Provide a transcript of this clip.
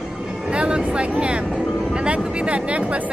That looks like him. And that could be that necklace.